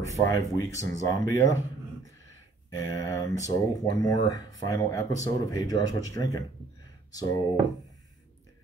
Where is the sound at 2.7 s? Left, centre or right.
Centre.